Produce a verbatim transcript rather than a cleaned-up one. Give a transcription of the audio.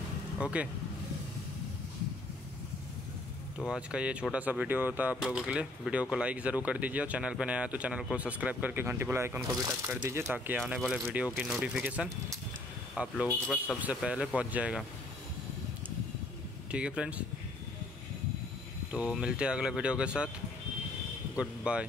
Okay, तो आज का ये छोटा सा वीडियो होता है आप लोगों के लिए। वीडियो को लाइक ज़रूर कर दीजिए और चैनल पर नया है तो चैनल को सब्सक्राइब करके घंटी वाला आइकन को भी टच कर दीजिए ताकि आने वाले वीडियो की नोटिफिकेशन आप लोगों के पास सबसे पहले पहुंच जाएगा। ठीक है फ्रेंड्स, तो मिलते हैं अगले वीडियो के साथ। Good bye.